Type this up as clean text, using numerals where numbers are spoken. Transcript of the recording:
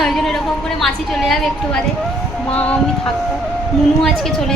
ওই জন্য এরকম করে মাসি চলে যাবে একটু বাদে, মা আমি থাকবো, মুনু আজকে চলে।